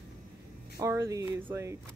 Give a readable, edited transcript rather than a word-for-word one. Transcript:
are these? Like,